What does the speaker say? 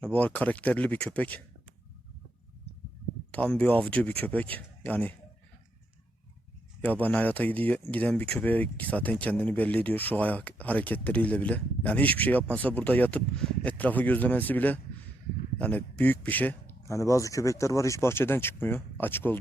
Bu karakterli bir köpek. Tam bir avcı bir köpek. Yani yaban hayata giden bir köpeğe zaten kendini belli ediyor şu ayak hareketleriyle bile. Yani hiçbir şey yapmasa burada yatıp etrafı gözlemesi bile yani büyük bir şey. Yani bazı köpekler var hiç bahçeden çıkmıyor açık olduğu.